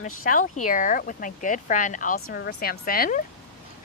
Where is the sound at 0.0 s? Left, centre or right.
Left.